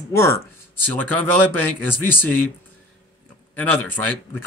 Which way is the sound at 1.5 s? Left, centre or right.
Right.